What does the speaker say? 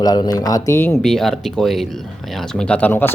Lalo na yung ating BRT coil. Ayan, so magtatanong ka.